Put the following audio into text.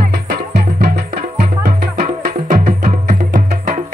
(no speech)